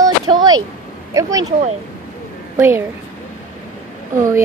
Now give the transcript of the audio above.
Toy. Airplane toy. Where? Oh, yeah.